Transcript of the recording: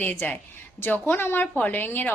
যায়। যখন আমার ফলোয়িংয়ের।